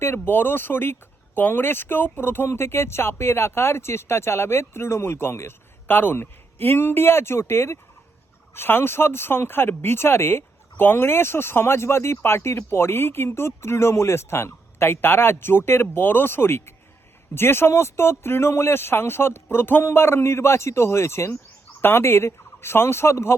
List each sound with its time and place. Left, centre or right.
0.0 s speech: left
21.8 s speech: left